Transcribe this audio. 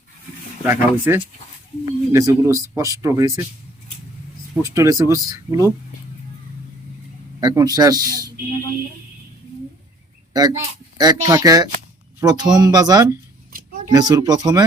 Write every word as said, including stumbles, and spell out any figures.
রাখা হয়েছে। লিচুগুলো স্পষ্ট হয়েছে, স্পষ্ট লিচুগুলো এখন শেষ। এক এক থাকে প্রথম বাজার লিচুর প্রথমে।